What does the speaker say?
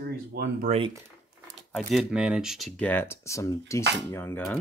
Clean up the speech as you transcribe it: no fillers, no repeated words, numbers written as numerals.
Series 1 break, I did manage to get some decent Young Guns.